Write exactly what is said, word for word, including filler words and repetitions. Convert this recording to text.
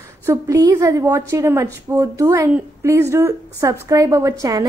So please అది watch చేయడం మర్చిపోవద్దు and please do subscribe our channel.